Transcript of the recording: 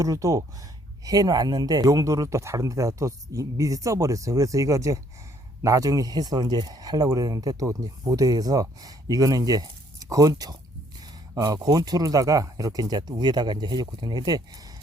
또 해놨는데 용도를 또 다른 데다 또 미리 써버렸어요. 그래서 이거 이제 나중에 해서 이제 하려고 그랬는데 또 이제 못해서 이거는 이제 건초를다가 이렇게 이제 위에다가 이제 해줬거든요. 근데